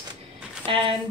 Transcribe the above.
And